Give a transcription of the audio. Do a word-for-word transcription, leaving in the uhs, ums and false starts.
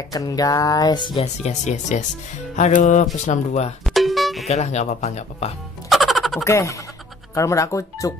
Second guys, yes yes yes yes. Aduh, plus enam puluh dua. Oke lah, nggak apa-apa, nggak apa-apa. Oke, kalau menurut aku cukup.